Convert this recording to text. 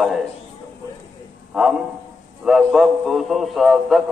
है। हम लगभग 200 साल तक।